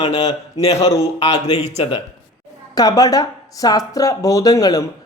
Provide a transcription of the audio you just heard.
നെഹ്റു ആഗ്രഹിച്ചത്. കപട ശാസ്ത്രബോധങ്ങളും.